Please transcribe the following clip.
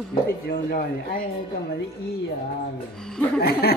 Yus twb tsis zoo nraug, koj mas li ib os.